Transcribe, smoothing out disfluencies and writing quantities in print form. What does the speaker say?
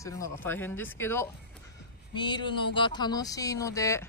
するのが大変ですけど、見るのが楽しいので。